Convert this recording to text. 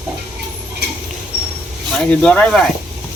মানে কি ডরাই ভাই?